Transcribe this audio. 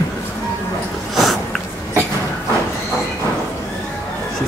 She